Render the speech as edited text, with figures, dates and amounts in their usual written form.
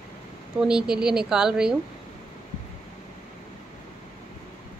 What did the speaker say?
तो उन्हीं के लिए निकाल रही हूँ।